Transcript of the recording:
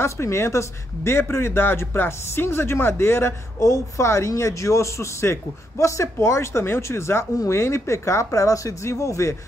As pimentas, dê prioridade para cinza de madeira ou farinha de osso seco. Você pode também utilizar um NPK para ela se desenvolver.